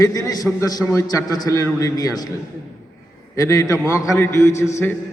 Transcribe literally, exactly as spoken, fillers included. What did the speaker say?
সেদিনই সন্ধ্যার সময় চারটা ছেলের উনি নিয়ে আসলেন, এনে এটা মহাখালী ডিওএইচএসে।